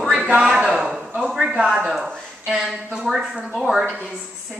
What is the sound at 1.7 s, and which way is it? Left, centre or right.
A woman's voice, centre.